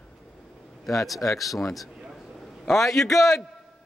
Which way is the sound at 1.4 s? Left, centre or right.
Centre.